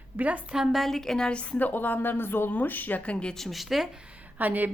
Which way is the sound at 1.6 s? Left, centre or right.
Left.